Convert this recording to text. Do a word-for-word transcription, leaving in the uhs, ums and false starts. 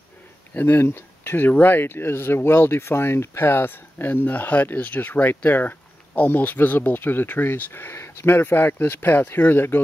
And then to the right is a well-defined path, and the hut is just right there, almost visible through the trees. As a matter of fact, this path here that goes